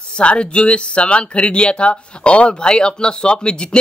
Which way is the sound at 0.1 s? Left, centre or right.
Left.